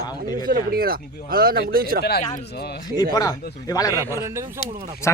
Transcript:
நிமிஷம் பிடிங்கடா, அவ்வளோதான், முடிஞ்சுடா. ஏய் போடா, ஏய் வாழடா போடா. 2 நிமிஷம் கொடுங்கடா.